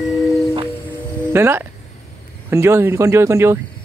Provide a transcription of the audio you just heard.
Lên đấy. Con voi, con voi, con voi.